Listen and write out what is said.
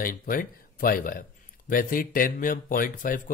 9.5 आया। वैसे ही 10 में हम 0.5 को